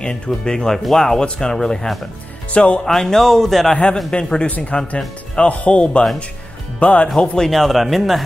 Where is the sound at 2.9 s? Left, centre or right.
Centre.